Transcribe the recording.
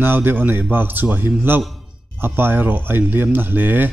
Nau deuh a neih bak chu a him hlauh. A pa erawh a inhliam na hle.